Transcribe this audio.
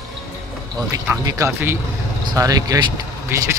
और यहाँ भी काफ़ी सारे गेस्ट विजिट।